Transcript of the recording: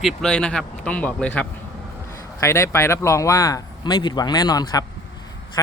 กริบเลยนะครับ ต้องบอกเลยครับ ใครได้ไปรับรองว่าไม่ผิดหวังแน่นอนครับ